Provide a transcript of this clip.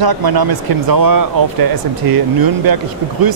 Tag, mein Name ist Kim Sauer auf der SMT Nürnberg. Ich begrüße